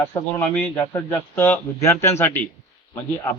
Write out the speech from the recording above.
जास्त करून आम्ही जास्तीत जास्त विद्यार्थ्यांसाठी म्हणजे.